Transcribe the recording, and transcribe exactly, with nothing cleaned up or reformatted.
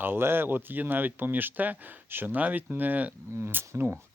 Але от є навіть поміж те, що навіть не, м, ну,